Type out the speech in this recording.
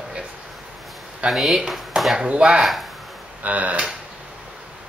S คราวนี้อยากรู้ว่า